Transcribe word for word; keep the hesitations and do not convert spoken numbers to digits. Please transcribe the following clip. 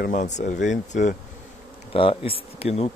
Mehrmals erwähnt, da ist genug.